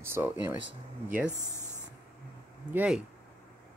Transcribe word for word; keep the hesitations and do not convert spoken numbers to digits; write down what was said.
So anyways, yes. Yay.